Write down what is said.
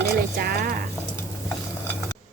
ได้เลยจ้า